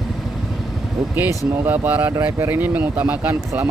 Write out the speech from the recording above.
Oke, semoga para driver ini mengutamakan keselamatan.